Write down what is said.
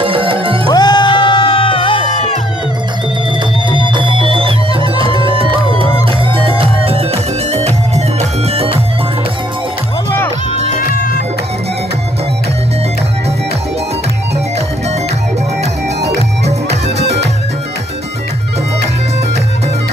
(no speech)